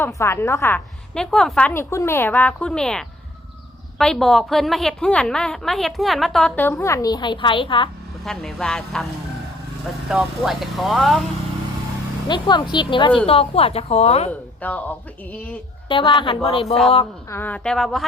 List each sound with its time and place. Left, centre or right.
0.0 s a woman's voice: centre
8.2 s a woman's voice: centre
10.1 s a woman's voice: centre
12.3 s a woman's voice: centre
14.3 s a woman's voice: centre
15.9 s a woman's voice: left
17.2 s a woman's voice: centre